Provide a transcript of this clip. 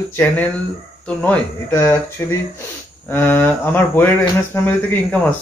Channel তো নয়, এটা অ্যাকচুয়ালি আমার বইয়ের MS family থেকে ইনকাম আসছে।